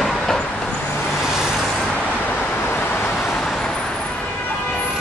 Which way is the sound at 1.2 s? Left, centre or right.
Centre.